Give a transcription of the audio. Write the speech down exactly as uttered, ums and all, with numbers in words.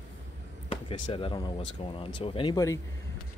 Like I said, I don't know what's going on. So if anybody